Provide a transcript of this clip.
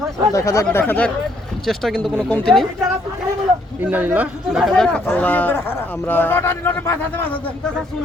দেখা যাক, দেখা যাক, চেষ্টা কিন্তু কোনো কমতি নেই। ইন্নালিল্লাহ, দেখা যাক, আল্লাহ আমরা।